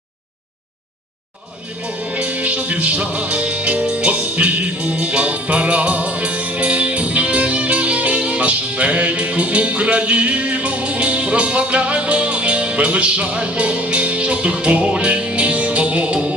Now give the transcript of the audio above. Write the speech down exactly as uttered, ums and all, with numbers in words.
Що вірша оспівував Тарас. Нашу неньку Україну прославляймо, величаймо, щоб дух волі і свободи.